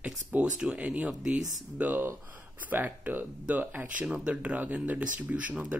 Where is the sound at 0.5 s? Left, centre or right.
Centre.